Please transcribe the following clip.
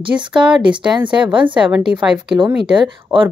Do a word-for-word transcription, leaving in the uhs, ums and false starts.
जिसका डिस्टेंस है एक सौ पचहत्तर किलोमीटर और।